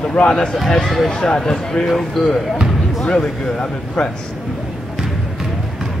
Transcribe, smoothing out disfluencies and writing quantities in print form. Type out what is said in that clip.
LeBron, that's an excellent shot. That's real good. Really good. I'm impressed.